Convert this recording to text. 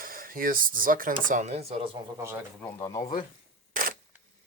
Jest zakręcany. Zaraz Wam pokażę, jak wygląda nowy.